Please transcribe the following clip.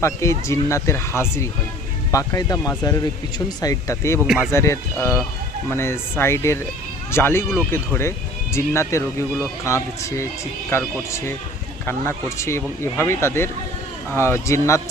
পাকে জিন্নাতের হাজিরি হয়। বাকায়দা মাজারের ওই পিছন সাইডটাতে এবং মাজারের মানে সাইডের জালিগুলোকে ধরে জিন্নাতের রোগীগুলো কাঁদছে, চিৎকার করছে, কান্না করছে এবং এভাবেই তাদের জিন্নাত।